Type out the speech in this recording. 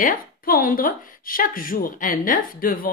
Pondre chaque jour un œuf devant.